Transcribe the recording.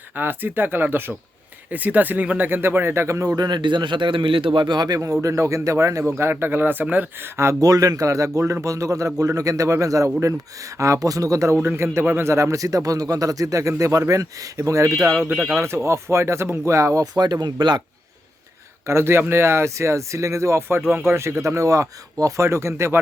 চিতা কালার। দর্শক, এই সীতা সিলিং ফ্যানটা কিনতে পারেন, এটাকে আপনি উডেনের ডিজাইনের সাথে একদম মিলিতভাবে হবে এবং উডেনটাও কিনতে পারেন। এবং আরেকটা কালার আছে আপনার গোল্ডেন কালার, যারা গোল্ডেন পছন্দ করেন তারা গোল্ডেনও কিনতে পারবেন, যারা উডেন পছন্দ করেন তারা উডেন কিনতে পারবেন, যারা আপনি সীতা পছন্দ করেন তারা সীতা কিনতে পারবেন। এবং এর ভিতরে আরও দুটো কালার আছে, অফ হোয়াইট আছে এবং অফ হোয়াইট এবং ব্ল্যাক। কারণ যদি আপনি সিলিংয়ে যদি অফ হোয়াইট রং করেন সেক্ষেত্রে আপনি অফ হোয়াইটও কিনতে পারবেন।